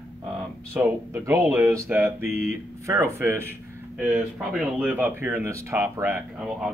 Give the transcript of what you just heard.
So the goal is that the Ferrofish is probably going to live up here in this top rack. I'll